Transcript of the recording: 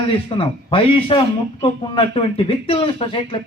తీసుకుందాం. పైసా ముట్టుకోకున్నటువంటి వ్యక్తులను సొసైటీలో.